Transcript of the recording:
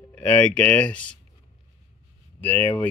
I guess. There we